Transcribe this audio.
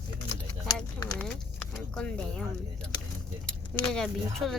활동을 할 건데요. 근데 제가 민초.